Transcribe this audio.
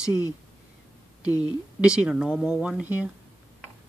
See, this is a normal one here.